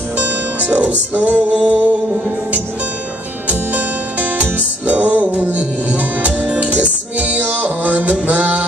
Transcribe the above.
So slow, slowly, kiss me on the mouth.